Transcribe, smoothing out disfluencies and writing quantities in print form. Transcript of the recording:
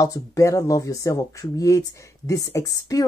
To better love yourself or create this experience.